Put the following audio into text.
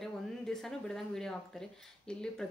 ಒಂದು ದಿವಸನೂ ಬಿಡ್ದಂಗೆ ವೀಡಿಯೋ ಹಾಕ್ತಾರೆ. ಇಲ್ಲಿ.